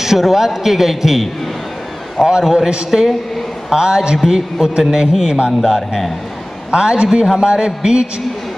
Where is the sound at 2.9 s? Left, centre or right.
Centre.